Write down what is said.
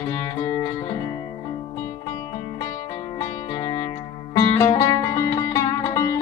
(no speech)